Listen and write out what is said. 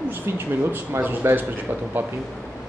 Uns 20 minutos, mais uns 10 pra gente bater um papinho.